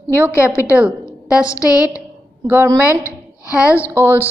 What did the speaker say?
New capital. The state government has also.